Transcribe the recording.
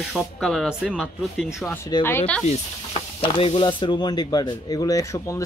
সব কালার আছে, মাত্র 380 টাকা করে পিস। তারপর এগুলো আছে রোমান্টিক বার্ডের, এগুলো 150।